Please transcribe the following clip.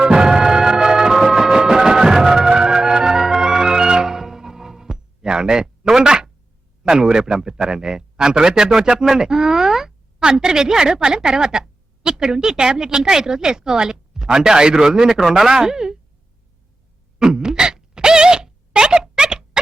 ఏమండి నువ్వుండ్రా, నన్ను ఊరు ఎప్పుడు పంపిస్తారండి? అంతర్వేది తీర్థం వచ్చేస్తుందండి. అంతర్వేది అడవిపాలెం తర్వాత. ఇక్కడుండి టాబ్లెట్లు ఇంకా 5 రోజులు వేసుకోవాలి. అంటే 5 రోజులు నేను ఇక్కడ ఉండాలా? ఏయ్, ప్యాకెట్, ప్యాకెట్.